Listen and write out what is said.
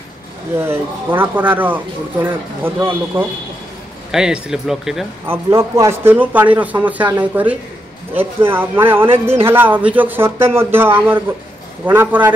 ଇଏ ଗଣାପଡ଼ାର ଜଣେ ଭଦ୍ର ଲୋକ। କାହିଁ ଆସିଥିଲେ ବ୍ଲକ ଏଇଟା? ଆଉ ବ୍ଲକକୁ ଆସିଥିଲୁ ପାଣିର ସମସ୍ୟା ନେଇକରି। ମାନେ ଅନେକ ଦିନ ହେଲା ଅଭିଯୋଗ ସତ୍ତ୍ୱେ ମଧ୍ୟ ଆମର ଗଣାପଡ଼ାରେ।